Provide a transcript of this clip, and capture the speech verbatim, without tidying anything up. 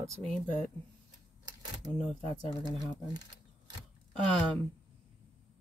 To me, but I don't know if that's ever gonna happen. Um.